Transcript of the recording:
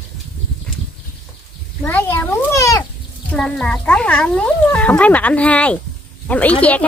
Mới giờ muốn nghe. Mà có ngại miếng. Không thấy mặt anh hai. Em ý che cái.